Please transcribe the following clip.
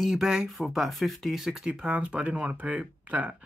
eBay for about 50, 60 pounds, but I didn't want to pay that.